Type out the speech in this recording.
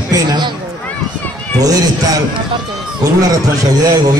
Pena poder estar con una responsabilidad de gobierno.